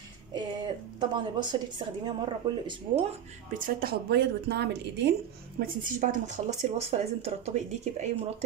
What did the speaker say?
طبعا الوصفة دي بتستخدميها مرة كل أسبوع، بتفتح وتبيض وتنعم الايدين. ما تنسيش بعد ما تخلصي الوصفة لازم ترطبي ايديكي باي مرطب.